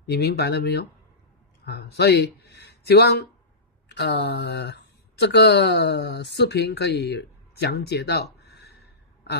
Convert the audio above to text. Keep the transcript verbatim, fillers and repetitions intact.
你明白了没有？啊，所以希望呃这个视频可以讲解到。啊。